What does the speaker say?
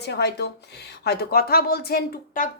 হয়তো হয়তো কথা বলছেন টুকটাক।